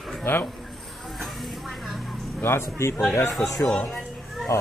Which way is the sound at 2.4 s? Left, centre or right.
Left.